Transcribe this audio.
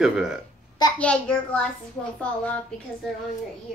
Of it. Yeah, your glasses won't fall off because they're on your ear.